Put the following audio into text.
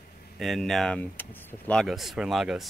In Lagos. We're in Lagos.